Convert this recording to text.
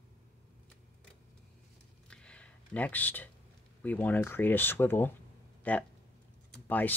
Next, we want to create a swivel that